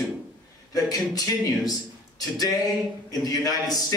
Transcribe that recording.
That continues today in the United States.